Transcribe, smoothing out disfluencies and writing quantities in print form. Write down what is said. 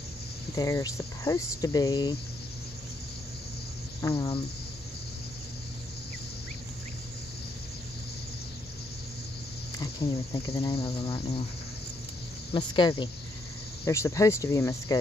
They're supposed to be I can't even think of the name of them right now. Muscovy. They're supposed to be Muscovy.